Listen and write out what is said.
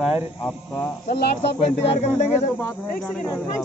आपका सर लाट साहब का इंतजार कर लेंगे सर। एक सेकंड।